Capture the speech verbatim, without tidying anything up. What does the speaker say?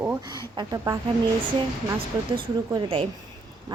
ও একটা পাখা নিয়ে এসে নাচ করতে শুরু করে দেয়।